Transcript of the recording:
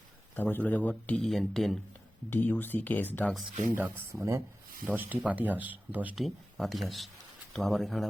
তারপরে চলে যাবো TEN 10, DUCKS ducks, 10 ducks মানে 10টি পাতিহাঁস, 10টি পাতিহাঁস। তো আবার এখানে।